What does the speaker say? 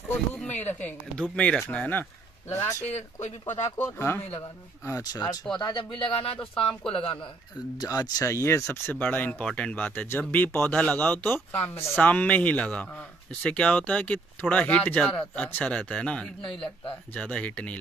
को धूप में ही रखेंगे। धूप में ही रखना है ना? लगा के कोई भी पौधा को धूप में ही लगाना है। अच्छा। और पौधा जब भी लगाना है तो शाम को लगाना है। अच्छा, ये सबसे बड़ा इम्पोर्टेंट बात है, जब भी पौधा लगाओ तो शाम में ही लगाओ। इससे क्या होता है कि थोड़ा हीट अच्छा रहता है ना, हीट नहीं लगता है, ज्यादा हीट नहीं।